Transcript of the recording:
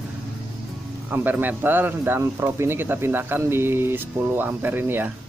Ampere meter, dan probe ini kita pindahkan di 10 ampere ini ya.